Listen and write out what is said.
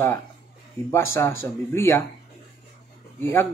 Ibasa sa Biblia.